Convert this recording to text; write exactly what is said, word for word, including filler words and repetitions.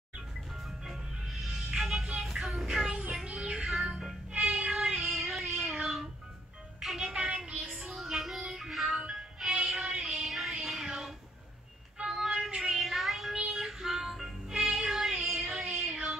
看着天空，太阳你好，看着大地夕阳你好，风儿吹来你好。